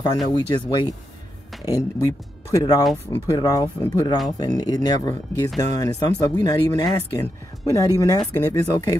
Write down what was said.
I know we just wait and we put it off and put it off and put it off, and it never gets done. And some stuff we're not even asking. We're not even asking if it's okay.